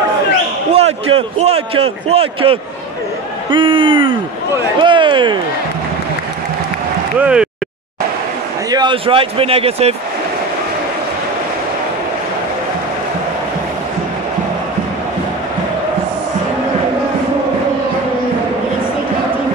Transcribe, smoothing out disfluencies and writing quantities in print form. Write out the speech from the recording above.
Wanker, wanker, wanker. Boo! Hey! Hey! I knew I was right to be negative.